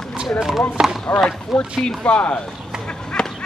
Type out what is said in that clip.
All right, 14-5.